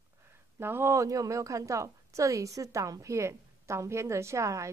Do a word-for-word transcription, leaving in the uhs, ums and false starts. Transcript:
然后你有没有看到这里是挡片？挡片的下来。